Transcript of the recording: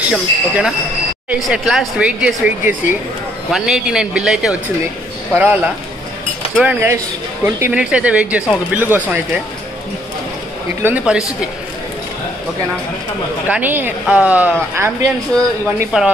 విషయం, ఓకేనా? At last wait చేసి వెయిట్ చేసి 189 బిల్ అయితే వచ్చింది. పర్వాలా. చూడండి గైస్, 20 మినిట్స్ అయితే వెయిట్ చేసాం ఒక బిల్లు కోసం అయితే. ఇట్లుంది పరిస్థితి, ఓకేనా? కానీ అంబియన్స్ ఇవన్నీ పర్వాలేదు.